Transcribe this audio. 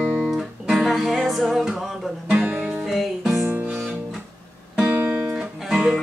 When my hair's all gone but my memory fades, and the